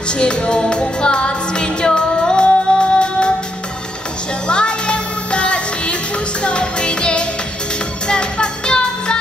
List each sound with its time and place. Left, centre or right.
0.1 s music: centre
4.5 s music: centre